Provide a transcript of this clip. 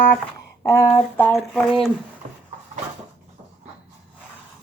তারপরে।